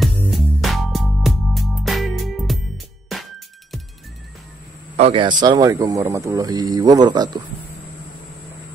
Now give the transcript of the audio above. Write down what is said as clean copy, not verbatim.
Oke, assalamualaikum warahmatullahi wabarakatuh.